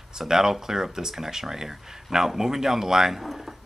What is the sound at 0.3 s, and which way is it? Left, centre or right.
Speech, centre.